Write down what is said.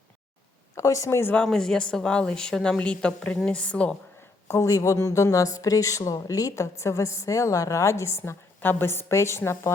Ось ми з вами з'ясували, що нам літо принесло, коли воно до нас прийшло. Літо – це весела, радісна та безпечна пора.